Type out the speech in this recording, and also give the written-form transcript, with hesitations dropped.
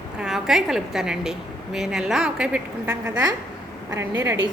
ఆవకాయ కలుపుతానండి. మే నెలలో ఆవకాయ పెట్టుకుంటాం కదా, మరి అన్నీ రెడీ.